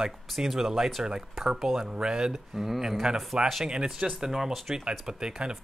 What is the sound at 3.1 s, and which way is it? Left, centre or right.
Speech, centre.